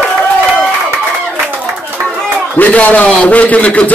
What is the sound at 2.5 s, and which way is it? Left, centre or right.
A man's voice, left.